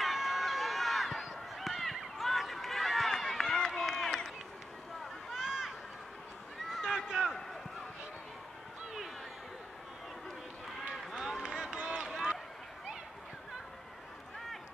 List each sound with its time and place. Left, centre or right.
0.0 s run: centre
1.2 s honk: centre
3.5 s run: centre
5.3 s run: centre
6.8 s a sound: centre
11.1 s run: centre